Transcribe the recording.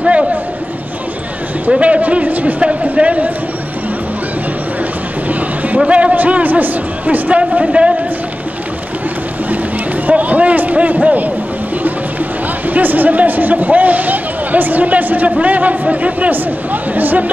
Not. Without Jesus, we stand condemned. Without Jesus, we stand condemned. But please, people, this is a message of hope. This is a message of love and forgiveness. This is a